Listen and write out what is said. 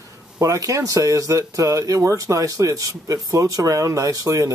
What I can say is that it works nicely. It floats around nicely, and